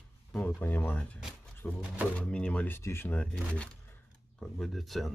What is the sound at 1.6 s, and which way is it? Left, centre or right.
Speech, left.